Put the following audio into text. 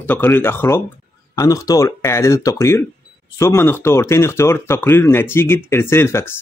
تقرير الإخراج، هنختار إعداد التقرير، ثم نختار تاني اختيار تقرير نتيجة إرسال الفاكس.